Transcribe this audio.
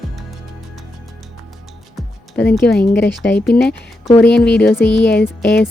അപ്പോൾ അതെനിക്ക് ഭയങ്കര ഇഷ്ടമായി. പിന്നെ കൊറിയൻ വീഡിയോസ്, ഈ